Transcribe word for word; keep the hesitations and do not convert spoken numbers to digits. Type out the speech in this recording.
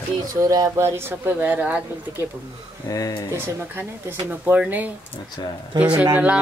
छोरा बुहारी सबै भएर आजभोलि त के पुग्नु, ए त्यसैमा खाने, त्यसैमा पढ्ने, अच्छा। त्यसैमा।